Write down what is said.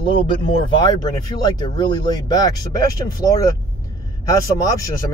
A little bit more vibrant. If you like to really laid back, Sebastian, Florida has some options.